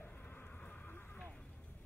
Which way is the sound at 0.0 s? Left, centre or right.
Left.